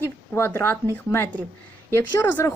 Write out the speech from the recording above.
Квадратних метрів. Якщо розрахувати